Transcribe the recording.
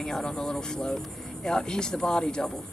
Out on the little float. He's the body double.